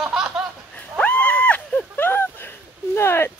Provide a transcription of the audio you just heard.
Nuts.